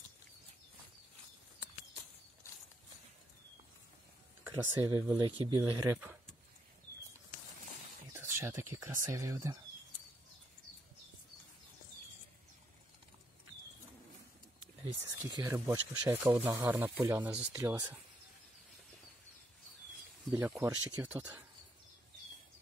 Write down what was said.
Красивий великий білий гриб. І тут ще такий красивий один. Дивіться, скільки грибочків, ще яка одна гарна поляна зустрілася. Біля корчиків тут.